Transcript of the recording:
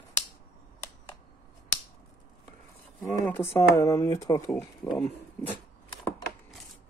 Hát a szája nem nyitható. Nem.